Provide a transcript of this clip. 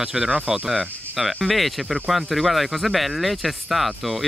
Faccio vedere una foto. Vabbè. Invece per quanto riguarda le cose belle c'è stato